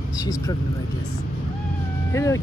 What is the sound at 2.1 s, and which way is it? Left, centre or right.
Speech, centre.